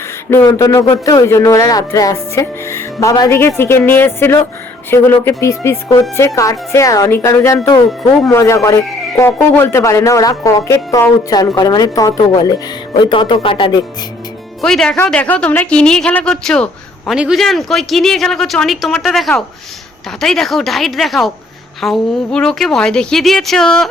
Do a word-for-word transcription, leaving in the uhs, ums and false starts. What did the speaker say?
নিমন্ত্রণ করতে, ওই জন্য ওরা রাত্রে আসছে। বাবা দিকে চিকেন নিয়ে এসেছিলো, সেগুলোকে পিস পিস করছে, কাটছে। আর অনিক আর উজান তো খুব মজা করে, ককও বলতে পারে না ওরা, ককে ত উচ্চারণ করে, মানে তত বলে, ওই তত কাটা দেখছে। কই দেখাও দেখাও তোমরা কি নিয়ে খেলা করছো? অনেক উজান কই কি নিয়ে খেলা করছো? অনেক তোমারটা দেখাও, তাড়াতাড়ি দেখাও, ডাইট দেখাও। হাউ বুড়োকে ভয় দেখিয়ে দিয়েছো।